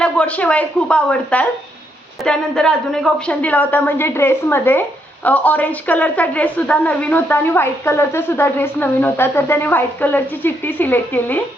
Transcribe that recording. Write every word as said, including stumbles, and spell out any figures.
गोड शेवाई खूप आवडतात. त्यानंतर अजून एक ऑप्शन दिला होता म्हणजे ड्रेसमध्ये ऑरेंज कलरचा ड्रेससुद्धा नवीन होता आणि व्हाईट कलरचा सुद्धा ड्रेस नवीन होता, तर त्याने व्हाईट कलरची चिठ्ठी सिलेक्ट केली.